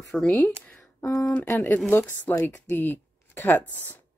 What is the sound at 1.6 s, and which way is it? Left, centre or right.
Speech, left.